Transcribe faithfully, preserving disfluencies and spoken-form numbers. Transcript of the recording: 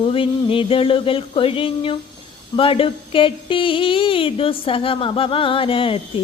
പൂവിന്നിതളുകൾ കൊഴിഞ്ഞു വടുക്കെട്ടി ദുസ്സഹമപമാനത്തി.